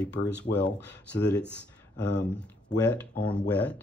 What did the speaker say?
Paper as well, so that it's wet on wet.